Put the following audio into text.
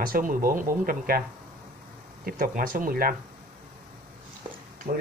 Mã số 14 400k. Tiếp tục mã số 15.